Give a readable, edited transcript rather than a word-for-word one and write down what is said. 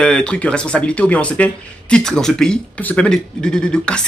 trucs, responsabilités ou bien ont certains titres dans ce pays, peuvent se permettre de casser.